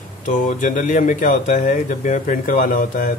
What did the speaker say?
तो जनरली हमें क्या होता है, जब भी हमें प्रिंट करवाना होता है।